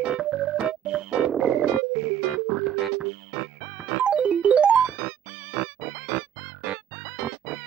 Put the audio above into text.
(no speech)